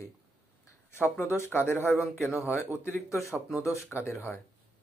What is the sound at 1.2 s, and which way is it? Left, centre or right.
Speech, left.